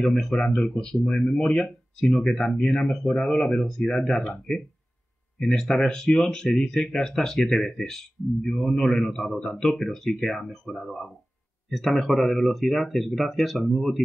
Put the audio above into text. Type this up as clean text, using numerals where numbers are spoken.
Ido mejorando el consumo de memoria, sino que también ha mejorado la velocidad de arranque. En esta versión se dice que hasta 7 veces. Yo no lo he notado tanto, pero sí que ha mejorado algo. Esta mejora de velocidad es gracias al nuevo tipo.